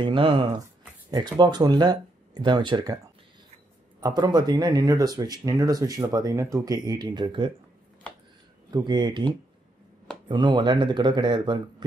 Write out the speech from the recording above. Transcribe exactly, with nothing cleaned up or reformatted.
பார்த்தீங்கன்னா எக்ஸ்பாக்ஸ் ஒன்றில் இதான் வச்சுருக்கேன். அப்புறம் பார்த்தீங்கன்னா நின்டெண்டோ ஸ்விட்ச். நின்டெண்டோ ஸ்விட்சில் பார்த்தீங்கன்னா two K eighteen இருக்குது. Two K eighteen இன்னும் விளையாண்டது கூட கிடையாது பாருங்க.